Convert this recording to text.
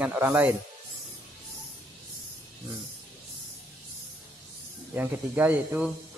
Orang lain. Yang ketiga yaitu